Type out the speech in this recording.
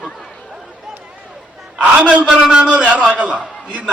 ಆಮೇಲೆ ಬರೋಣ ಅನ್ನೋರು ಯಾರು ಆಗಲ್ಲ. ಈ.